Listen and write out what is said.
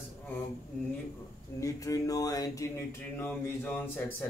Neutrino, antineutrino, mesons, etc.